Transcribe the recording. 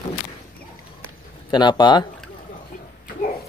Kenapa?